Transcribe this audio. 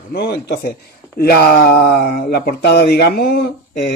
¿no? Entonces, la portada, digamos,